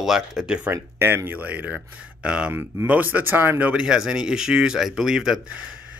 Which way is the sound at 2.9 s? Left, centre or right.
Right.